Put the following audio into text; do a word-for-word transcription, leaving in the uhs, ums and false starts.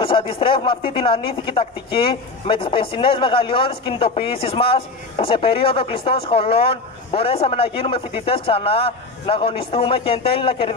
Τους αντιστρέφουμε αυτή την ανήθικη τακτική με τις περσινές μεγαλειώδεις κινητοποιήσεις μας, που σε περίοδο κλειστών σχολών μπορέσαμε να γίνουμε φοιτητές ξανά, να αγωνιστούμε και εν τέλει να κερδίσουμε.